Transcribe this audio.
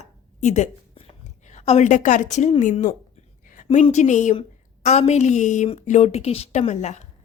ഇത്. അവളുടെ കരച്ചിൽ നിന്നു. മിഞ്ചിനെയും ആമേലിയെയും ലോട്ടിക്ക് ഇഷ്ടമല്ല.